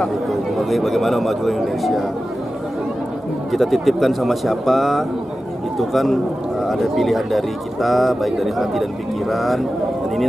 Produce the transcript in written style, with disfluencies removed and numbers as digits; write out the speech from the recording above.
Itu bagaimana memajukan Indonesia. Kita titipkan sama siapa, itu kan ada pilihan dari kita, baik dari hati dan pikiran. Dan ini.